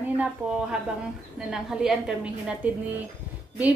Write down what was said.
Kanina po, habang nananghalian kami, hinatid ni